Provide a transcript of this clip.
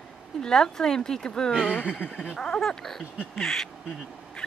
You love playing peekaboo.